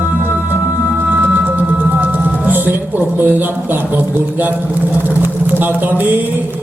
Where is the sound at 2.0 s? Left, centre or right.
Right.